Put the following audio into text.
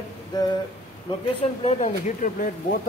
The location plate and the heater plate both